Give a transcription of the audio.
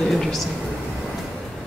Interesting.